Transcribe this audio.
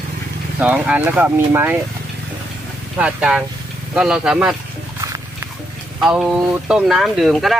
สองอันแล้วก็มีไม้ พาดกลาง ก็เราสามารถ เอาต้มน้ำดื่มก็ได้